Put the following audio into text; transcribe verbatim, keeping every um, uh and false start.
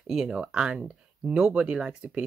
you know, and nobody likes to pay.